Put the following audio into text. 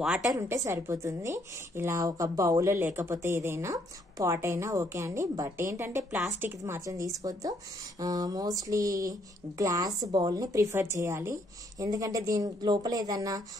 Water ఉంటే సరిపోతుంది. ఇలా ఒక బౌల్ లేకపోతే ఏదైనా పాట్ అయినా ఓకే అండి. బట్ ఏంటంటే ప్లాస్టిక్ మాత్రం తీసుకోవద్దు, మోస్ట్లీ గ్లాస్ బౌల్ని ప్రిఫర్ చేయాలి. ఎందుకంటే దీని లోపల ఏదన్నా